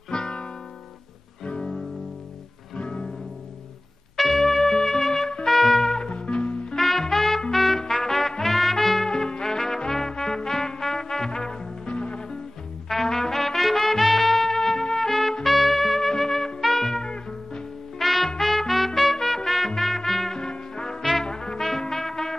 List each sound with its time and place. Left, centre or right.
0.1 s guitar: centre
1.4 s music: centre
4.2 s trumpet: centre
6.0 s music: left
6.8 s music: centre
7.8 s trumpet: centre
9.1 s music: centre
12.8 s music: centre
17.9 s music: centre
20.3 s music: centre
21.0 s music: centre